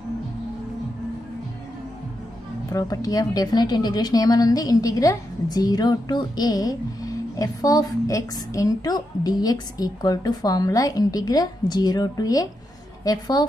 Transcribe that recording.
Property of definite integration ఏమనుంది? Integral 0 to a f of x into dx equal to formula integral 0 to a f of.